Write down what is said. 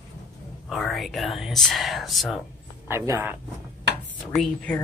Alright guys, so I've got three pair.